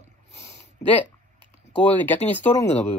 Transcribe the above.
で、こう逆にストロングの部分。